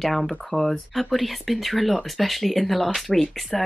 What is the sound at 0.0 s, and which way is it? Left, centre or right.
Speech, centre.